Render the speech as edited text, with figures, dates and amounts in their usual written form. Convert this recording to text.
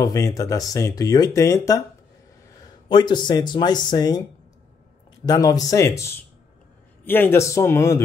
90 dá 180, 800 mais 100 dá 900. E ainda somando